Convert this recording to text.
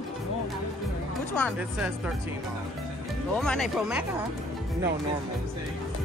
Which one? It says 13, Mom. Ủa mà cái này Pro Max hả? No, normal.